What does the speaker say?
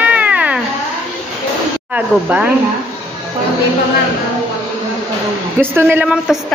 Bago ba? Gusto nila, ma'am, tosta.